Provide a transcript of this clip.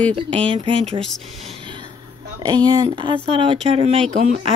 and Pinterest. And I thought I would try to make them. I